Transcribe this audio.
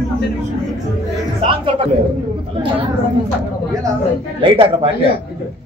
Light ಹಾಕ್ರಪ್ಪ ಯಾಕೆ?